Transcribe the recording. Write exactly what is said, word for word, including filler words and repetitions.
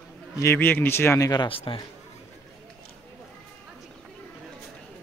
ये भी एक नीचे जाने का रास्ता है।